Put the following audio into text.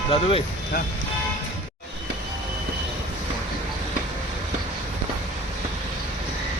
દાદુભાઈ. હા.